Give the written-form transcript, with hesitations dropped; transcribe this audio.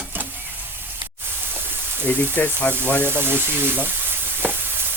এই দিকটায় শাক ভাজাটা বসিয়ে দিলাম।